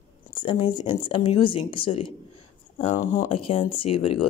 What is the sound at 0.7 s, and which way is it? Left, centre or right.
Speech, centre.